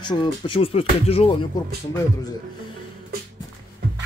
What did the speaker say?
Почему эспрессо такая тяжелая? У нее корпус МДФ, друзья.